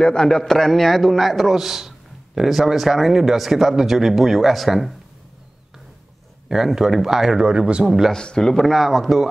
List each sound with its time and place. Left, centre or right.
0.0 s a man's voice: centre
6.5 s speech: centre
7.4 s speech: centre
7.8 s a man's voice: centre
8.1 s a man's voice: centre